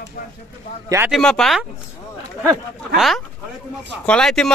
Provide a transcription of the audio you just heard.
Yeah Thimmappa? కొలాయి Timma.